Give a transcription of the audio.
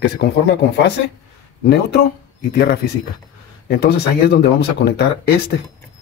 Que se conforma con fase, neutro y tierra física. Entonces ahí es donde vamos a conectar este.